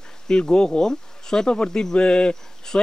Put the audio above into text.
We'll go home, swipe up